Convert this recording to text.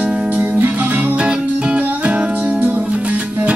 When you're old enough to know.